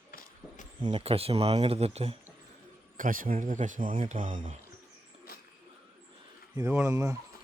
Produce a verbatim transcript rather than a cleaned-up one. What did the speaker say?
പിന്നെ കശുമാങ്ങ എടുത്തിട്ട് കശുമാങ്ങ എടുത്ത് കശുമാങ്ങ ഇട്ടാണല്ലോ. ഇത് കൊണ്ടുവന്ന്.